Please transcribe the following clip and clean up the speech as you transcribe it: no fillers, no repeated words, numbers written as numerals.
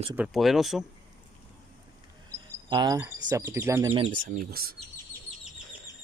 Superpoderoso a Zapotitlán de Méndez, amigos.